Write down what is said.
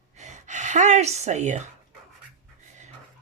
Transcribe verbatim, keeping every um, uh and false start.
Her sayı.